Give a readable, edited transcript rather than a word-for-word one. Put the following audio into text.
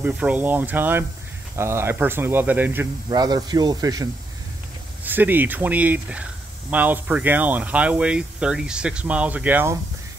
For a long time. I personally love that engine, rather fuel efficient. City, 28 miles per gallon. Highway, 36 miles a gallon.